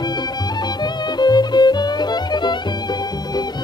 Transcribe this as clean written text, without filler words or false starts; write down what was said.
(no speech)